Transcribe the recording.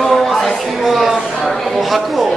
の作品は白を。